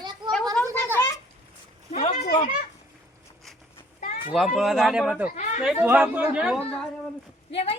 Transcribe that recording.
એવું થોડું થશે? કુવામાં પડવા દાડે માં તો. નહીં, કુવામાં. લેવાઈ.